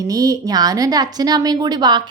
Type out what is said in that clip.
ഇനി ഞാനും എന്റെ അച്ഛനും അമ്മയും കൂടി ബാക്കി.